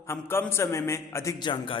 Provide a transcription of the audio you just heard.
हम कम समय में अधिक जानकारी।